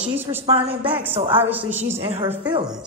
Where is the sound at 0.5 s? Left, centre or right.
Right.